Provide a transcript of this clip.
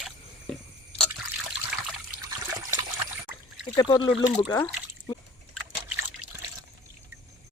ಇತ್ತೆ ಪೊರ್ಲು ಲುಂಬುಗ.